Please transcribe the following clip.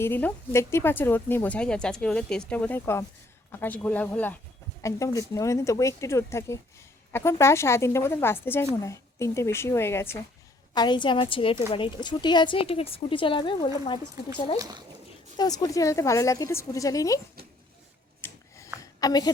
দিয়ে দিল। দেখতেই পাচ্ছ রোদ নেই, বোঝাই যাচ্ছে আজকে রোদের তেজটা বোধহয় কম, আকাশ ঘোলা ঘোলা একদম রোদ নেই। অন্যদিন তবু একটু রোদ থাকে। এখন প্রায় 3:30 মতন বাজতে যায় মনে হয়, 3টে বেশি হয়ে গেছে। আর এই যে আমার ছেলের ফেভারিট, ছুটি আছে, একটু স্কুটি চালাবে, বললো মা একটু স্কুটি চালাই, তো স্কুটি চালাতে ভালো লাগে, একটু স্কুটি চালিয়ে নিই। আমি এখানে।